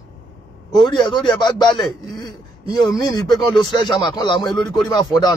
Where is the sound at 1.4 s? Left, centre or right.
Centre.